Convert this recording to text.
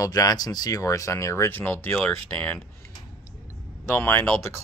Johnson Seahorse on the original dealer stand. Don't mind all the